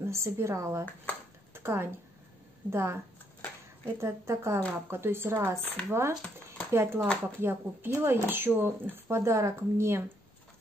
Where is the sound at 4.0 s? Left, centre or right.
Right.